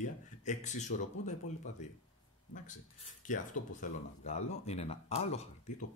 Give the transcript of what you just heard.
Εξισορροπούν τα υπόλοιπα δύο. Εντάξει. Και αυτό που θέλω να βγάλω είναι ένα άλλο χαρτί το